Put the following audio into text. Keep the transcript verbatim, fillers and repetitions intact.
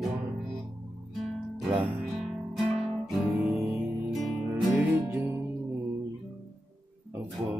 Like we region above.